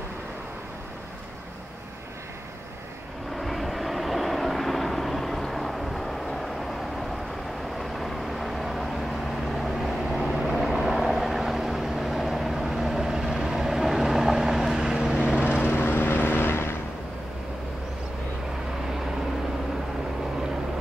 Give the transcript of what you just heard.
(no speech)